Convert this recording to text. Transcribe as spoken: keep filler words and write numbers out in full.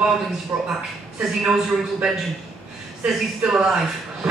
Wildlings you brought back. Says he knows your Uncle Benjen. Says he's still alive.